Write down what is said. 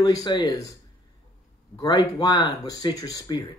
Says grape wine with citrus spirit.